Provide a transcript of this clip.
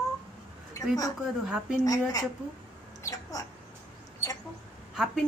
రీతు కాదు, happy new year చెప్పు. చెప్పు. హ్యాపీ.